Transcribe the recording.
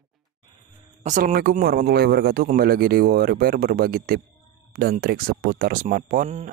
Assalamualaikum warahmatullahi wabarakatuh. Kembali lagi di Wawa Repair, berbagi tips dan trik seputar smartphone.